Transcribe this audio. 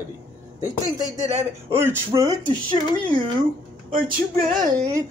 They think they did everything. I tried to show you. I tried.